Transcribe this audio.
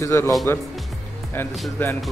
Is a logger and this is the enclosure.